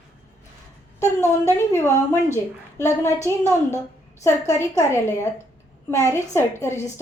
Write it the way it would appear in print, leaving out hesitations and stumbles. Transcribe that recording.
तर नोंदणी विवाह म्हणजे लग्नाची नोंद सरकारी कार्यालयात मॅरेज.